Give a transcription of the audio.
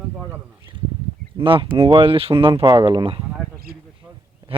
না, মোবাইলের সন্ধান পাওয়া গেল না।